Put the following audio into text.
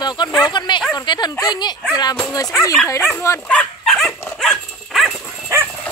Con bố con mẹ, còn cái thần kinh ấy thì là mọi người sẽ nhìn thấy được luôn.